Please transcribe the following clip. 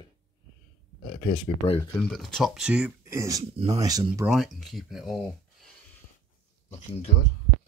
It appears to be broken, but the top tube is nice and bright and keeping it all looking good.